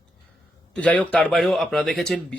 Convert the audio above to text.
তো যাই হোক, তার বাইরেও আপনারা দেখেছেন।